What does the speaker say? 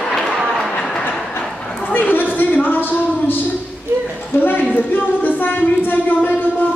I see lipstick and eyeshadow and shit. But ladies, if you don't look the same when you take your makeup off,